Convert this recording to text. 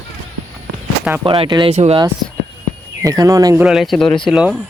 তারপর একটা লিচু গাছ, এখানে অনেকগুলো লিচু ধরেছিল।